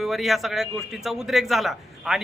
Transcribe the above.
रविवारी ह्या सगळ्या गोष्टींचा उद्रेक झाला आणि.